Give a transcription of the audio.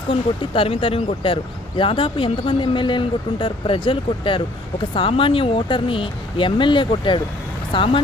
కొట్టి తరిమి తరిమి కొట్టారు. దాదాపు ఎంతమంది ఎమ్మెల్యేలను కొట్టుంటారు? ప్రజలు కొట్టారు. ఒక సామాన్య ఓటర్ని ఎమ్మెల్యే కొట్టాడు. సామాన్య.